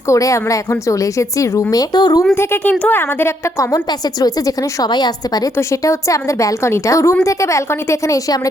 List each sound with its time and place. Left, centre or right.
0.1 s a woman's voice: left
1.7 s a woman's voice: left
2.3 s a woman's voice: left
2.6 s speech: left
3.0 s a woman's voice: left
3.7 s a woman's voice: left
5.5 s a woman's voice: left